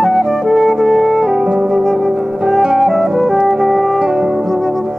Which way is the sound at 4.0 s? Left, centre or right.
Centre.